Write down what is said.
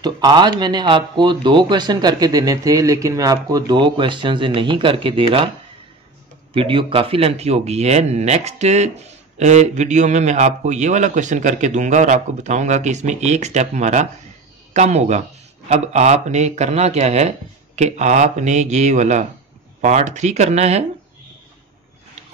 तो आज मैंने आपको दो क्वेश्चन करके देने थे, लेकिन मैं आपको दो क्वेश्चन नहीं करके दे रहा, वीडियो काफ़ी लेंथी हो गई है। नेक्स्ट वीडियो में मैं आपको ये वाला क्वेश्चन करके दूंगा और आपको बताऊंगा कि इसमें एक स्टेप हमारा कम होगा। अब आपने करना क्या है कि आपने ये वाला पार्ट 3 करना है।